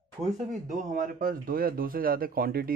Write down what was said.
कोई सा भी दो हमारे पास दो या दो से ज़्यादा क्वांटिटी।